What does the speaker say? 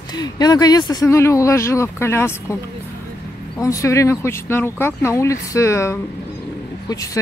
Я наконец-то сынулю уложила в коляску. Он все время хочет на руках, на улице хочется.